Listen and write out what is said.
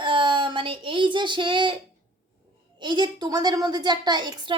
মানে এই যে সে, এই যে তোমাদের মধ্যে যে একটা এক্সট্রা।